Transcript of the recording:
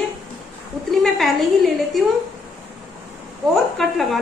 उतनी मैं पहले ही ले लेती हूँ और कट लगा।